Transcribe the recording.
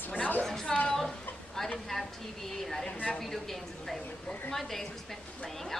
When I was a child, I didn't have TV and I didn't have video games to play with. Most of my days were spent playing.